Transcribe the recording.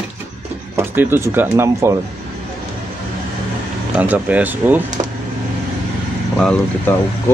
Pasti itu juga 6 volt. Tancap PSU, lalu kita ukur.